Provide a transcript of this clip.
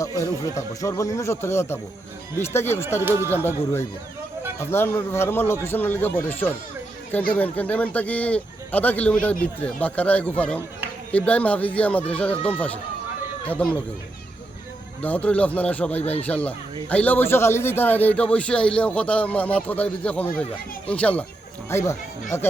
এর উপরে থাকবো, সর্বনিম্ন 70,000 থাকবো। 20 থেকে 21 তারিখের ভিতরে আমরা গরু আইব। আপনার ফার্মের লোকেশন হলে বটেশ্বর ক্যান্টনমেন্ট, ক্যান্টনমেন্ট থেকে আধা কিলোমিটার ভিতরে বাকারা এগো ফার্ম, ইব্রাহিম হাফিজিয়া মাদ্রাসার একদম পাশে, একদম লোকে। দাওয়াত রইল, আপনারা সবাই বা ইনশাল্লাহ আইলে অবশ্য খালি যেতা না, রেট অবশ্যই আইলে কথা মাত কথার ভিতরে কমে পাইবা ইনশাল্লাহ, আইবা। ওকে।